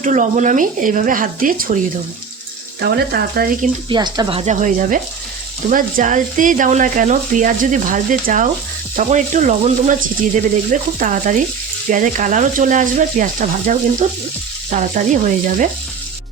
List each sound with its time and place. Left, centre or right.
0.0 s speech: right
2.8 s speech: right
3.8 s speech: centre